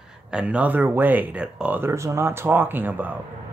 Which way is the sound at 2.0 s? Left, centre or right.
Right.